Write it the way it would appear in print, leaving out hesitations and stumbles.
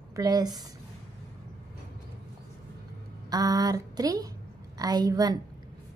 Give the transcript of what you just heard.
Plus R3 I1.